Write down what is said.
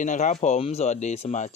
นะครับผมสวัสดีสมา